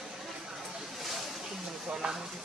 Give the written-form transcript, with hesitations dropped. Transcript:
ខ្ញុំសណាមួយ។